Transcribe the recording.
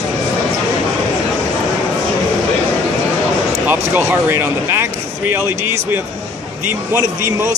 Optical heart rate on the back, 3 LEDs. We have one of the most